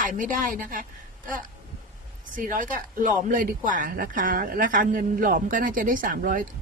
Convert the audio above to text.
ายไม่ได้นะคะ ก็400ก็หลอมเลยดีกว่า ราคาเงินหลอมก็น่าจะได้300